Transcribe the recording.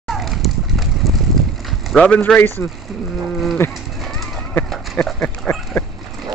Rubbin's racing.